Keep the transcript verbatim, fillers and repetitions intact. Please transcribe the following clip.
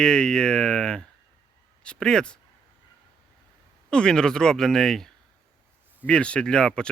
Є шприц. Ну, він розроблений більше для початківців.